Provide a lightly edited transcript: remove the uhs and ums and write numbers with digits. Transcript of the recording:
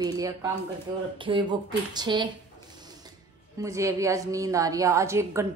लिया काम करके और रखी हुई बुक पीछे। मुझे अभी आज नींद आ रही है, आज 1 घंटा।